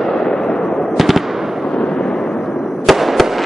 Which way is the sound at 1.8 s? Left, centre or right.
Centre.